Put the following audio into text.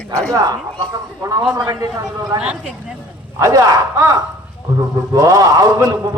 అదా. ఆ పక్క కొండవతల కట్టేసి అందులో కానీ. అదా. ఆవు.